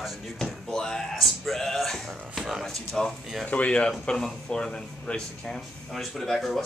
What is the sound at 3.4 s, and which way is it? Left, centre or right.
Speech, left.